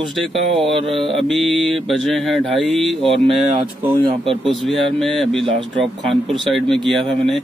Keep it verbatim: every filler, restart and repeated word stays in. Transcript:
Tuesday का और अभी बजे हैं ढाई और मैं आ चुका हूँ यहाँ पर पुष्प विहार में। अभी last drop Khanpur side में किया था मैंने।